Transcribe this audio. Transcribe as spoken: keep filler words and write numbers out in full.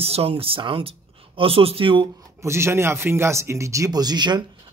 Song sound. Also still positioning our fingers in the G position.